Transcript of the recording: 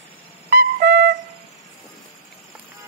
(no speech)